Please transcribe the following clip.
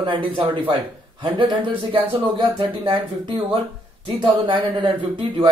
1975। 100 100 से कैंसिल हो गया, 3950 ओवर 3950 डिवाइड।